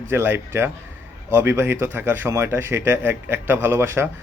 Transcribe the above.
যে লাইফটা, অবিবাহিত থাকার সময়টা, সেটা একটা ভালোবাসা।